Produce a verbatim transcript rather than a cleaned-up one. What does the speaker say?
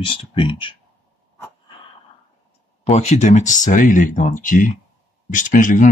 بیست و پێنج. با کی دەمێت سەرەی لێکدان کی بیست و پێنج لێکدان.